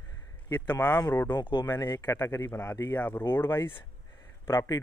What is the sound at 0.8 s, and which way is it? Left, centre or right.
Speech, left.